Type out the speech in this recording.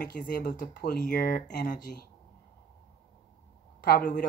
Is able to pull your energy. Probably without.